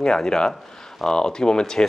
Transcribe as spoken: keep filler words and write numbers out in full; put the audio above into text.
게 아니라 어, 어떻게 보면 제.